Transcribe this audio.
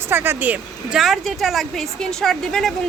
টাকা দিয়ে। যার যেটা লাগবে স্ক্রিনশট দিবেন এবং।